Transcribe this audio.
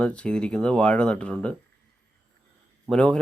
ചെയ്തിരിക്കുന്നത്. വാഴ നട്ടിട്ടുണ്ട്. മനോഹര.